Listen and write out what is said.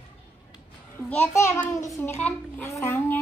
Dia tuh emang di sini kan emang.